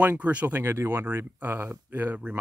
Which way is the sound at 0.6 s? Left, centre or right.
Right.